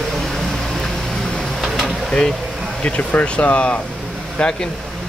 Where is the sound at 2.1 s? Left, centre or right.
Centre.